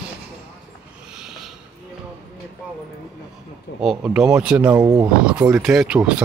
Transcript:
Odomaćena u kvalitetu.